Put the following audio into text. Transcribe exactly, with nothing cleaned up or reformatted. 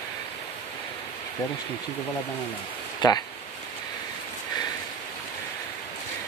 Espera um instantinho que eu vou lá dar uma olhada. Tá.